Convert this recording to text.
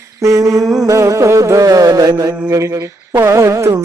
നിന്നപദാനങ്ങൾ വാഴ്ത്തും.